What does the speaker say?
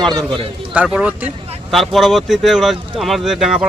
মারধর করে। তার পরবর্তীতে ওরা আমাদের ডাঙ্গাপাড়া।